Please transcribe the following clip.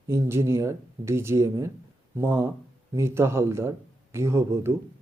Engineer, ডিজিএমের। মা মিতা হালদার, গৃহবধূ।